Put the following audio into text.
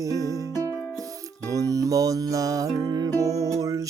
눈먼 날 볼.